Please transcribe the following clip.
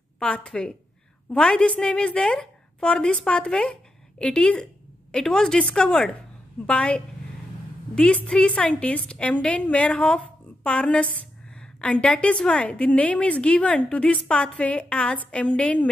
Pathway. Why this name is there for this pathway? It was discovered by these three scientists, Embden, Meyerhof, Parnas, and that is why the name is given to this pathway as Embden,